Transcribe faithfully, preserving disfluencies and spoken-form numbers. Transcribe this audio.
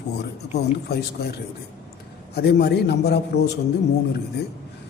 Four. அப்போ வந்து five square இருக்குது. அதே மாதிரி number of rose வந்து மூணு இருக்குது.